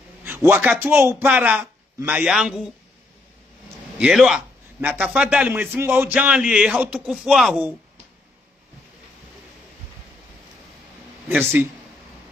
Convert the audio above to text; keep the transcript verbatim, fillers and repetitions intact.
Wakati wa upara mayangu. Yelewa. Na tafadhali Mwezi Mungu aujalie hautukufu waho. Merci.